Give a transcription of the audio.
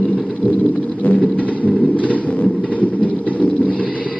(no speech)